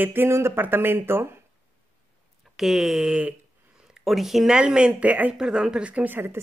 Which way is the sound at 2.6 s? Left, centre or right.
Centre.